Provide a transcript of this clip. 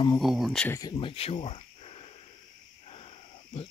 I'm gonna go over and check it and make sure. But